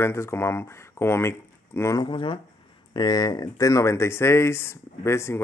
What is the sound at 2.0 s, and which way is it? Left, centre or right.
Speech, left.